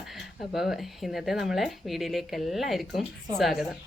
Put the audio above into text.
അപ്പോൾ ഇന്നത്തെ നമ്മളെ വീഡിയോയിലേക്ക് എല്ലാവർക്കും സ്വാഗതം.